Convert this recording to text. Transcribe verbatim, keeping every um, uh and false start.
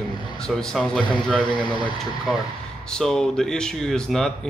So it sounds like I'm driving an electric car. So the issue is not